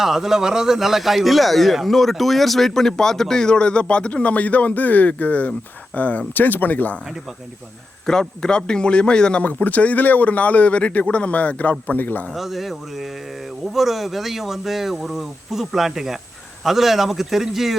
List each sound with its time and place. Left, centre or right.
0.0 s a man's voice: centre; by 7.0 s left
8.0 s a man's voice: centre
9.4 s a man's voice: left
12.3 s speech: centre